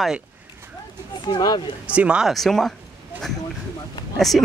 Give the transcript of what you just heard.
Simar, Simar, Silmar. É Simar.